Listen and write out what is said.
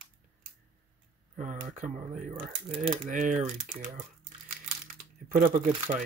Come on, there you are. There we go. You put up a good fight.